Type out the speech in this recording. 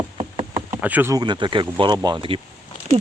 А що звук не такий, як у барабан, такий.